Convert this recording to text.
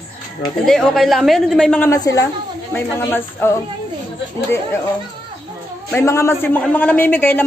Hindi, okay lang. Meron din, may mga mas sila. May mga mas, oo. Hindi, oo. May mga mas, mga namimigay na.